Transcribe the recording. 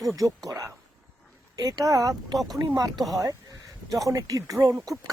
যোগ করা। এটা তখনই মারতে হয় যখন একটি ড্রোন খুব